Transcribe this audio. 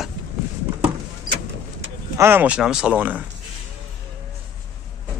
Ana mashinamiz saloni.